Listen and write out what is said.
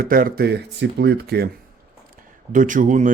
Притерти ці плитки до чугунної.